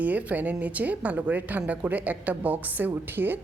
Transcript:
দিয়ে ফ্যানের নিচে ভালো করে ঠান্ডা করে একটা বক্সে উঠিয়ে।